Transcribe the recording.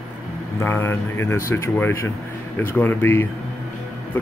9 in this situation is going to be the